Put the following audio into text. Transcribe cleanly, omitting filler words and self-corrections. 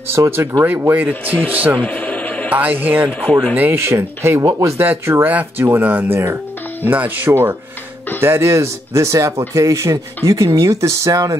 So it's a great way to teach some eye-hand coordination. Hey, what was that giraffe doing on there? Not sure. But that is this application. You can mute the sound.